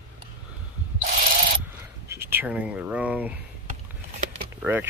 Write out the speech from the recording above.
Just turning the wrong direction.